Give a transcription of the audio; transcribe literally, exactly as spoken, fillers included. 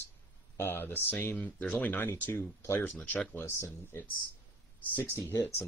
uh, the same. There's only ninety-two players in the checklist, and it's sixty hits.